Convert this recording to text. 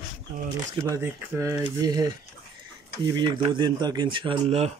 और उसके बाद एक ये है, ये भी एक दो दिन तक इंशाअल्लाह।